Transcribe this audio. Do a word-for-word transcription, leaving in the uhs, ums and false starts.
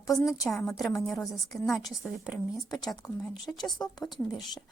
Позначаємо отримані розв'язки на числовій прямій. Спочатку менше число, потім більше.